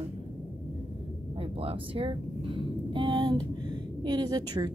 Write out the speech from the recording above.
My blouse here, and it is a true